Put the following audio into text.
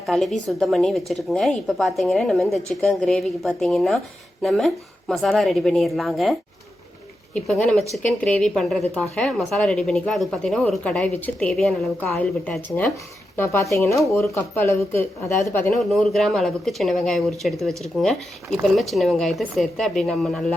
கழுவி சுத்தம் பண்ணி வச்சுருக்குங்க. இப்போ பார்த்தீங்கன்னா நம்ம இந்த சிக்கன் கிரேவிக்கு பார்த்தீங்கன்னா நம்ம மசாலா ரெடி பண்ணிடலாங்க. இப்போங்க நம்ம சிக்கன் கிரேவி பண்ணுறதுக்காக மசாலா ரெடி பண்ணிக்கலாம். அது பார்த்தீங்கன்னா ஒரு கடாய் வச்சு தேவையான அளவுக்கு ஆயில் விட்டாச்சுங்க. நான் பார்த்தீங்கன்னா ஒரு கப் அளவுக்கு, அதாவது பார்த்தீங்கன்னா ஒரு 100 கிராம் அளவுக்கு சின்ன வெங்காயம் உரிச்சு எடுத்து வச்சுருக்குங்க. இப்போ நம்ம சின்ன வெங்காயத்தை சேர்த்து அப்படி நம்ம நல்லா